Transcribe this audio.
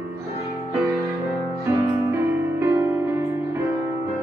(no speech)